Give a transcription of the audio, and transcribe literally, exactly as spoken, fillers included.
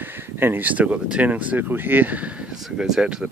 And you've still got the turning circle here, so it goes out to the